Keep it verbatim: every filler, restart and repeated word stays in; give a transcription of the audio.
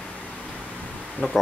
Nó còn.